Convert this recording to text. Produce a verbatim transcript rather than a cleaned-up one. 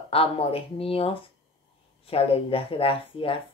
Amores míos, ya le di las gracias.